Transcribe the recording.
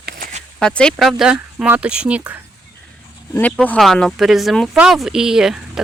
А цей, правда, маточник непогано перезимував і так.